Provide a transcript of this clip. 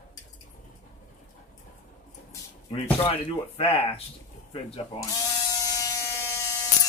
When you try to do it fast, it threads up on you.